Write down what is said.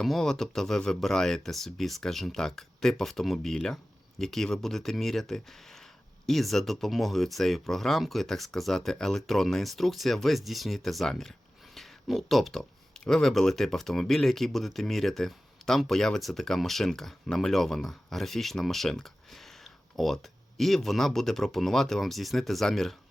Мова, тобто ви вибираєте собі, скажімо так, тип автомобіля, який ви будете міряти, і за допомогою цієї програмкою, так сказати, електронна інструкція, ви здійснюєте заміри. Ну, тобто, ви вибрали тип автомобіля, який будете міряти, там появиться така машинка, намальована, графічна машинка. От. І вона буде пропонувати вам здійснити замір.